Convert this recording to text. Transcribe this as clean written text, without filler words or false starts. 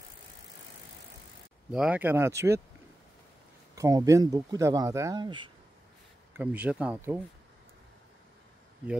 Le R48 combine beaucoup d'avantages. Comme je disais tantôt, il y a